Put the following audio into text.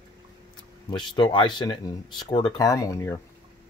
Let's throw ice in it and squirt a caramel in your.